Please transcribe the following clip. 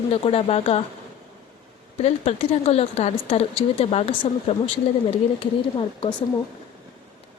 కూడా బాగా పిల్లలు ప్రతి రంగంలో రాణిస్తారు. జీవిత భాగస్వామి ప్రమోషన్ లేదా మెరుగైన కెరీర్ మార్పు కోసము.